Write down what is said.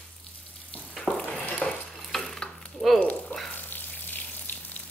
Whoa.